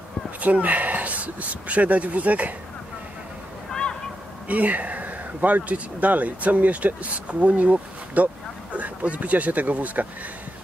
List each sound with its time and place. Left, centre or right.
0.4 s speech: right
4.5 s speech: right